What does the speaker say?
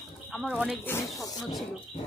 আমার অনেক দিনের স্বপ্ন ছিল।